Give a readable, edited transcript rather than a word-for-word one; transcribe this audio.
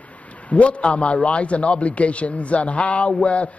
What are my rights and obligations, and how well